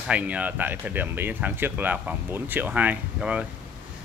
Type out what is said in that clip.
Thành tại thời điểm mấy tháng trước là khoảng 4,2 triệu các bác ơi.